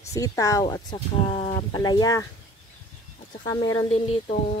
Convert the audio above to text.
Sitaw at saka palaya. At saka meron din ditong